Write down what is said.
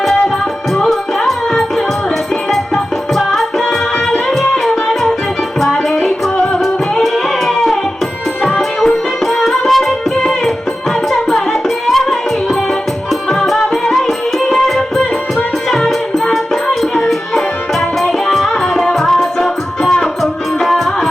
பூங்காற்று உரசிடத்தான் பார்த்தாலும் என் மனசு பதறி போகுமே. சாமி உன்னை காவலுக்கு அச்சப்பட தேவையில்லை. மாமா மேல ஈயரும்பு கொஞ்சாலும் நான் தாங்கவில்லை. கலையாத வாசம் நான் கொண்டா.